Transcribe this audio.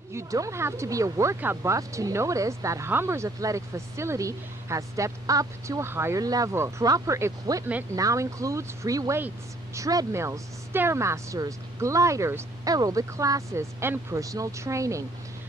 You don't have to be a workout buff to notice that Humber's athletic facility has stepped up to a higher level. Proper equipment now includes free weights, treadmills, stairmasters, gliders, aerobic classes, and personal training.